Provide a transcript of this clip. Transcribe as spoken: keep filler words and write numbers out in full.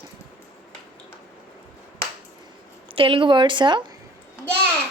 Telugu వర్డ్సా? Yeah.